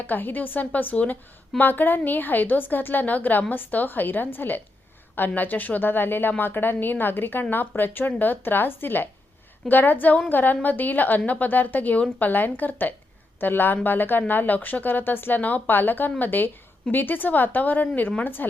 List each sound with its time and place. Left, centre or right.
0.1 s a woman's voice: left
15.4 s a woman's voice: left